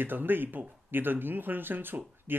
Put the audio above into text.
你的内部，你的灵魂深处，你。